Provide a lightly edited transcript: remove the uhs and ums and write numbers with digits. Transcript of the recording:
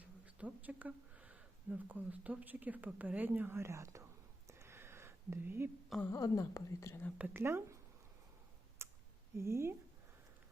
Стовпчика навколо стовпчиків попереднього ряду. Одна повітряна петля і.